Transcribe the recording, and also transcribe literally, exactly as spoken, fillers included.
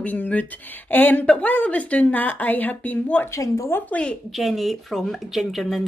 Mood. Um, but while I was doing that, I have been watching the lovely Jenny from Ginger Ninja.